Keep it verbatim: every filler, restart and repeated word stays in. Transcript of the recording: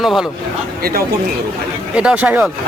ভালো। এটাও কঠিন গরু ভাই। এটাও শাহিওয়াল।